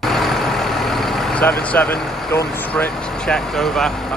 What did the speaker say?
7-7, done, stripped, checked over.